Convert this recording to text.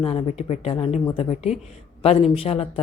నానబెట్టి పెట్టాలండి. మూత పెట్టి 10 నిమిషాల.